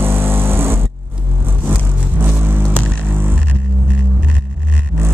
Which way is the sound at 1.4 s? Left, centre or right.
Right.